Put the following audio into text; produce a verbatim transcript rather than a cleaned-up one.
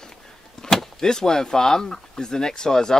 This worm farm is the next size up.